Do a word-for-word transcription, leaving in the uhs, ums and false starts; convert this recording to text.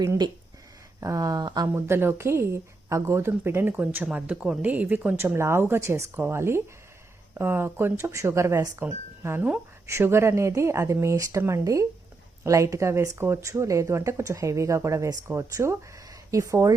పిండి ఆ ముద్దలోకి ఆ గోధుమ పిండిని కొంచెం అద్దుకోండి. ఇవి కొంచెం లావుగా చేసుకోవాలి. కొంచెం షుగర్ వేసుకుంటున్నాను. షుగర్ అనేది అది మీ ఇష్టం అండి, లైట్గా వేసుకోవచ్చు, లేదు అంటే కొంచెం హెవీగా కూడా వేసుకోవచ్చు. ఈ ఫోల్డ్.